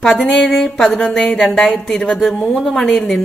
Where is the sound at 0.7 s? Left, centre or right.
Centre.